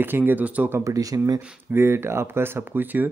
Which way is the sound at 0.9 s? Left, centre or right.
Right.